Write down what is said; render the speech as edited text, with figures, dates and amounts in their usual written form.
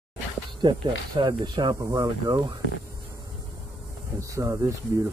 Stepped outside the shop a while ago and saw this beautiful.